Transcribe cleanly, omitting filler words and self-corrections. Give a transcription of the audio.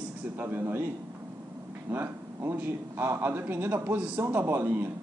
Que você está vendo aí, não é? Onde, a depender da posição da bolinha.